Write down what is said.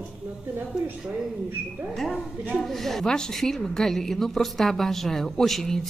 Ты находишь свою нишу, да? Да, да. Ваши фильмы, Галя, ну просто обожаю. Очень.